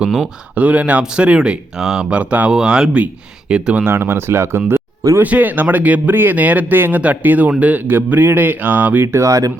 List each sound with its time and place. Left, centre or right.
0.0 s speech: centre
0.5 s speech: right
2.5 s speech: centre
3.8 s speech: right
5.2 s speech: right
9.1 s speech: right